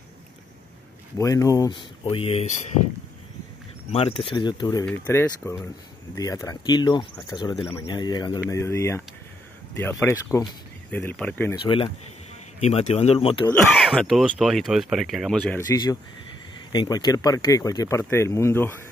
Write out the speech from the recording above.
Bueno, hoy es martes 3 de octubre de 2003, con un día tranquilo, a estas horas de la mañana, llegando al mediodía, día fresco, desde el Parque Venezuela, y motivando a todos, todas y todos para que hagamos ejercicio en cualquier parque, de cualquier parte del mundo.